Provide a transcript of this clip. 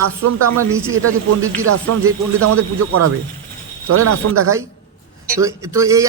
আশ্রমটা আমরা নিয়েছি, এটা যে পণ্ডিতজির আশ্রম, যে পণ্ডিত আমাদের পুজো করাবে। চলেন আশ্রম দেখাই। তো এই।